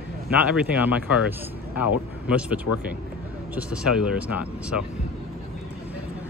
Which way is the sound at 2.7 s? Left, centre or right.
Left.